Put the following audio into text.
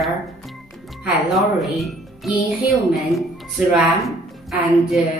Pylori in human serum and.